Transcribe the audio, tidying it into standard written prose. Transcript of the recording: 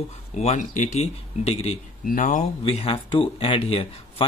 180 degree. Now we have to add here.